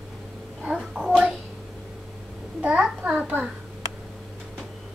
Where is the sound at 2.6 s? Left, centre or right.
Centre.